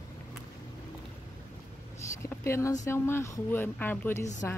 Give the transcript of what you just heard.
Acho que apenas é uma rua arborizada.